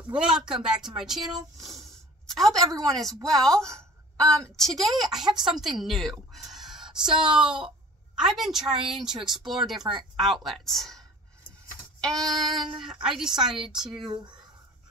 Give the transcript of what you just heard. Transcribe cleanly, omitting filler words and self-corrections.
Welcome back to my channel. I hope everyone is well. Today I have something new. So I've been trying to explore different outlets, and I decided to